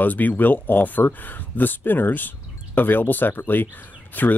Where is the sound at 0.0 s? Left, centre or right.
Left.